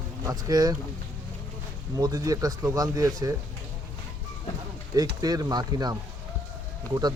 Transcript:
আজকে মোদিজি একটা স্লোগান দিয়েছে, এক পেড় মা কি নাম। গোটা।